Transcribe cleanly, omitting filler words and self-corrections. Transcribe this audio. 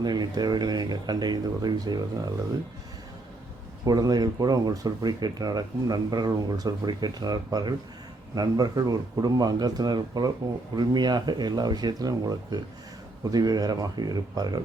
குழந்தைகளின் தேவைகளை நீங்கள் கண்டறிந்து உதவி செய்வது நல்லது. குழந்தைகள் கூட உங்கள் சொற்படி கேட்டு நடக்கும். நண்பர்கள் உங்கள் சொற்படி கேட்டு நடப்பார்கள். நண்பர்கள் ஒரு குடும்ப அங்கத்தினர் போல உரிமையாக எல்லா விஷயத்திலும் உங்களுக்கு உதவிகரமாக இருப்பார்கள்.